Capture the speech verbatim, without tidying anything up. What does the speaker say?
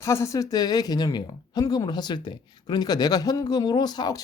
다 샀을 때의 개념이에요. 현금으로 샀을 때. 그러니까 내가 현금으로 사억.